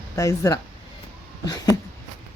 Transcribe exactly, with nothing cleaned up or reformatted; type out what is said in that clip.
തൈസ്ര.